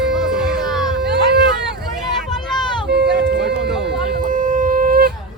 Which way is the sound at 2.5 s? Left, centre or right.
Centre.